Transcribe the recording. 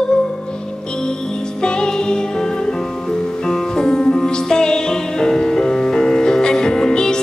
Is there? Who's there? And who is